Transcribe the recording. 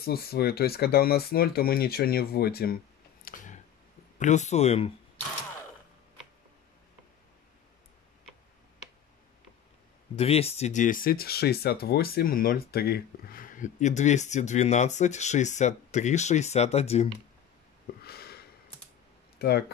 Отсутствует. То есть, когда у нас 0, то мы ничего не вводим. Плюсуем. 210 68 03 и 212 63 61. Так.